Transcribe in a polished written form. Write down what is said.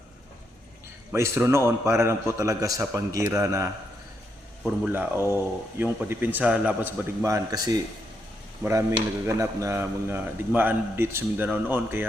Maestro noon para lang po talaga sa panggira na formula o yung pagdepensa laban sa digmaan kasi maraming nagaganap na mga digmaan dito sa Mindanao noon kaya.